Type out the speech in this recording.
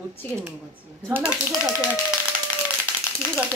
못 치겠는 거지. 전화 주고 가세요. 주고 가세요.